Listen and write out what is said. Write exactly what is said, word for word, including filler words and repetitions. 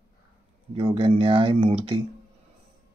ये हो गया न्यायमूर्ति।